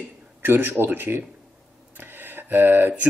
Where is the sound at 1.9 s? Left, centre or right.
Right.